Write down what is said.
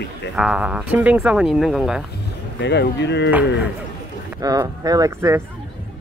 있대. 아, 신빙성은 있는 건가요? 내가 여기를 Hey Lexus.